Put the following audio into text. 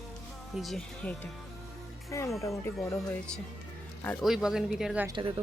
এই যে এইটা, হ্যাঁ মোটামুটি বড় হয়েছে। আর ওই বগেনভিলিয়ার গাছটাতে তো